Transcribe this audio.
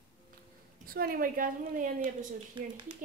So anyway, guys, I'm going to end the episode here, and he